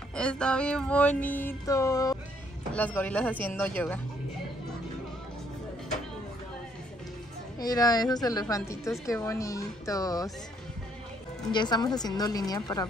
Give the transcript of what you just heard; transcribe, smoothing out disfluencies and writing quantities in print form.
Está bien bonito. Las gorilas haciendo yoga. Mira esos elefantitos, qué bonitos. Ya estamos haciendo línea para